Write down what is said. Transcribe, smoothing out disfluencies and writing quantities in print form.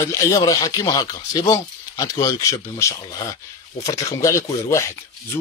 هاد الأيام رايحة كيما هكا، c'est bon. عندكم هذوك شابين ما شاء الله، ها وفرت لكم كاع les couleurs، واحد زوج.